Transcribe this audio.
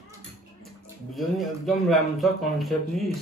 Video नि एकदम राम्रो छ, कन्सेप्ट नि।